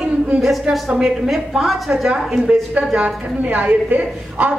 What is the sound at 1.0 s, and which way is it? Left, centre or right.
Speech, centre.